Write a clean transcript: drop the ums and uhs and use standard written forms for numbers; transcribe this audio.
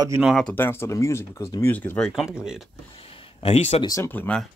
Do you know how to dance to the music? Because the music is very complicated. And he said it simply, man.